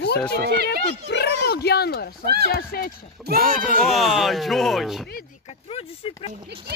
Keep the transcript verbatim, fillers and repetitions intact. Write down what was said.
Vučić je rekao prvog januara, sad se ja sećam. Aj, joj! Vidi, kad prođu svi pre...